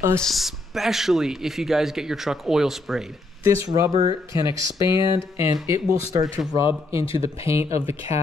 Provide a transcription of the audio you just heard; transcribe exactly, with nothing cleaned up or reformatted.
Especially if you guys get your truck oil sprayed. This rubber can expand and it will start to rub into the paint of the cab.